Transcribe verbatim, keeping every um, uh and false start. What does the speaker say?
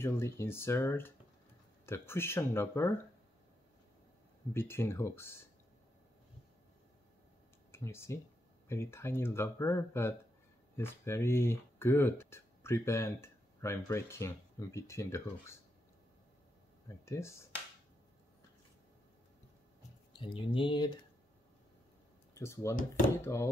Usually insert the cushion rubber between hooks. Can you see? Very tiny rubber, but it's very good to prevent line breaking in between the hooks. Like this. And you need just one feet of